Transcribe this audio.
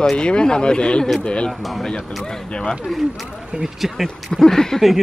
Ahí, ve. Ah, no, es de él, es de él. No, hombre, ya te lo querés llevar.